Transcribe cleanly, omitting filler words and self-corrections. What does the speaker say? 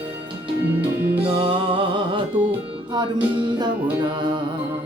너무나도 아름다워라.